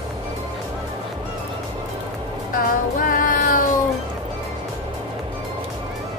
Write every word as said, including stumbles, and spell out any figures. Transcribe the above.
Oh, wow!